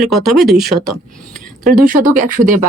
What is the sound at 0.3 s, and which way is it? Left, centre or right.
Speech, centre.